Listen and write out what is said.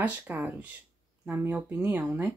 Mais caros, na minha opinião, né?